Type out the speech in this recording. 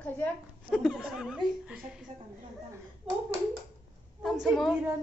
Khaijak. Tam samo.